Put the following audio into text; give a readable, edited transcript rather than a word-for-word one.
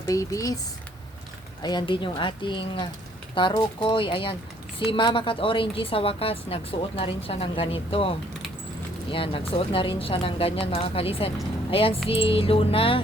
Babies. Ayan din yung ating tarukoy. Ayan. Si Mama Cat Orange sa wakas, nagsuot na rin siya ng ganito. Ayan, nagsuot na rin siya ng ganyan, mga kalisan. Ayan si Luna.